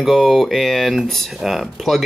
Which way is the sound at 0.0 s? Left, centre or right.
Centre.